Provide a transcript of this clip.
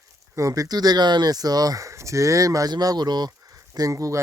백두대간에서 제일 마지막으로 된 구간.